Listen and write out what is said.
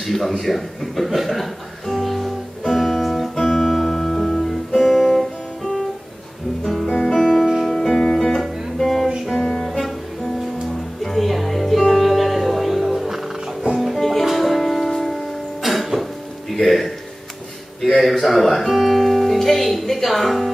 新方向。你可以啊，今天他没有带那个玩意过来，你可以来玩。 PK，要不上来玩？你可以那个啊。